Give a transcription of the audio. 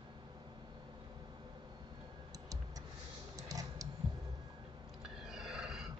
(no speech)